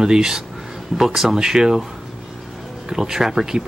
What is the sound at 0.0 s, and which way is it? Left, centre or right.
Speech, centre.